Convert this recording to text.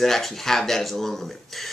that actually have that as a loan limit.